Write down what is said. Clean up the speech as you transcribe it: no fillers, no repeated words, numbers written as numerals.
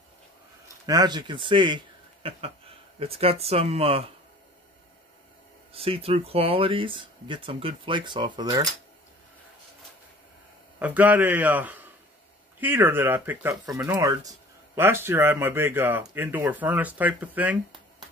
Now, as you can see, it's got some see-through qualities. Get some good flakes off of there. I've got a heater that I picked up from Menards. Last year I had my big indoor furnace type of thing.